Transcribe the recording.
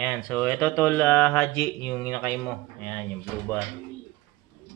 Ayan, so ito tol, Haji, yung inakay mo. Ayan, yung blue bar.